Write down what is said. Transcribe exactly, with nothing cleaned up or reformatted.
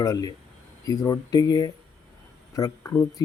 ಗಳಲ್ಲಿ ಇದರೊಟ್ಟಿಗೆ ಪ್ರಕೃತಿ.